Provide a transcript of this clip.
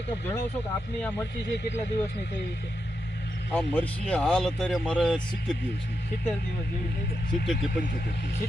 આપ જણાવશો કે આપની આ મરચી છે એ કેટલા દિવસની થઈ છે? આ મરસી હાલ અત્યારે મારે 70 દિવસની. 70 દિવસ જેવી થઈ છે. 70થી 75 દિવસ.